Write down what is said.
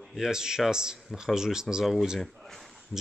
Я сейчас нахожусь на заводе.